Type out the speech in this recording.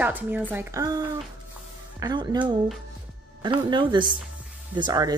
Out to me, I was like, oh, I don't know this artist.